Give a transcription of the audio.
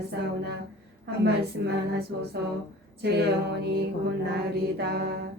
사오나 한 말씀만 하소서. 제 영혼이 곧 나으리이다.